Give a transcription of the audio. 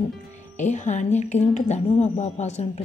එය හානියක් කිරීමට දඬුවමක් බව පවසන.